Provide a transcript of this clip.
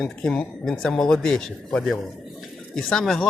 Він це молодий ще подивив. І саме головне,